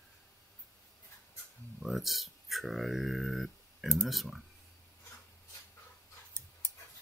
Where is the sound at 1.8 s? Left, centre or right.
Centre.